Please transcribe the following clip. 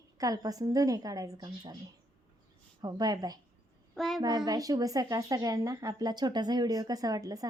कालपासून धुणे काढायचं काम चालू आहे. हो, bye bye. Bye bye. शुभ सकाळ सगळ्यांना. आपला छोटासा व्हिडिओ कसा वाटला सांगा.